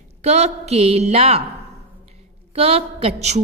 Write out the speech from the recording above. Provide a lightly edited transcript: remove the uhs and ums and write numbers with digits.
क केला, क कछुआ।